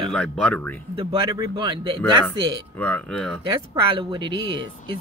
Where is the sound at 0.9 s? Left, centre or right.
Centre.